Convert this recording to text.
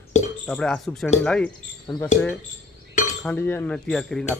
તો આપણે આ શુભ શરણી લાવી અને પછી ખાંડી અને તૈયાર કરીને.